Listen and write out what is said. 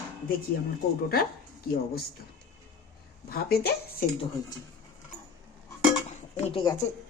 দেখি আমার কৌটোটার কি অবস্থা, ভাপেতে সেদ্ধ হয়েছে, এঁটে গেছে।